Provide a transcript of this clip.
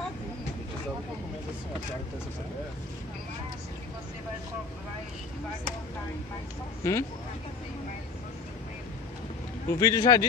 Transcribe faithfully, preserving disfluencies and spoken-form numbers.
Precisava do documento da senhora. A senhora tem seu C P F? Hum? O vídeo já disse.